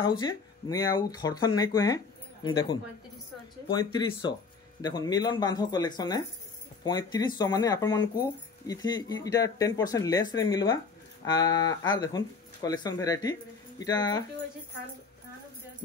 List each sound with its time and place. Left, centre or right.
0.0 s speech: centre